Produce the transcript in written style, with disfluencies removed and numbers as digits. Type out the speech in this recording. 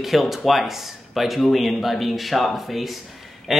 Killed twice by Julian by being shot in the face.